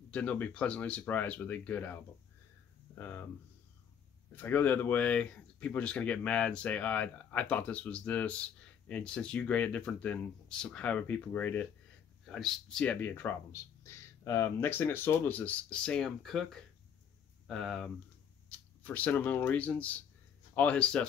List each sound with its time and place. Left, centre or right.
0.1 s speech: centre
3.0 s speech: centre
4.4 s speech: centre